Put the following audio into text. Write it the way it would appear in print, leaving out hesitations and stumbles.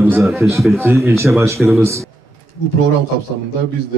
Teşrif etti. İlçe başkanımız. Bu program kapsamında biz de